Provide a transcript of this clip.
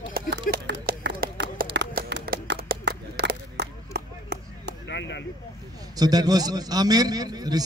So that was Amir.